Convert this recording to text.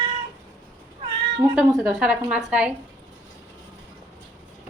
মুখটা মুছে দাও, সারাক্ষণ মাছ খায়।